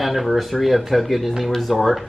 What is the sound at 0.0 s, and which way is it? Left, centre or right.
Speech, centre.